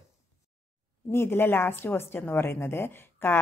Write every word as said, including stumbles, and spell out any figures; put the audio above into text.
ഇനി ഇതിലെ last question എന്ന് പറയുന്നത്.